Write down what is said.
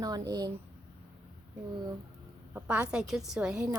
นอนเอง เออ ป๊าป๊าใส่ชุดสวยให้น้อง